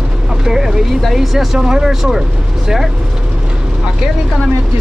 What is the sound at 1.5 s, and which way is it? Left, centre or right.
Speech, centre.